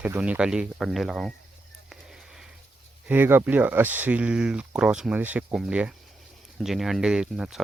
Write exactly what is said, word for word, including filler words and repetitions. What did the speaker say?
ते दोन्ही खाली अंडे लावू. हे एक आपली असील क्रॉसमध्ये एक कोंबडी आहे, जिने अंडे देणं चालू.